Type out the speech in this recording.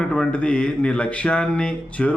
అటువంటిది నీ లక్ష్యాన్ని.